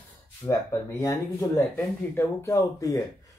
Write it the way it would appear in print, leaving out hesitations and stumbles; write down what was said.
Vapour में। यानी कि जो लेटेंट हीट है वो क्या होती है?